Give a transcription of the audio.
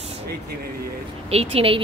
1888.